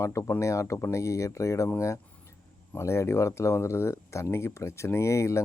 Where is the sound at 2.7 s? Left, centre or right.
Left.